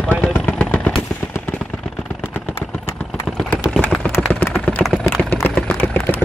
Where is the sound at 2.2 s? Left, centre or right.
Left.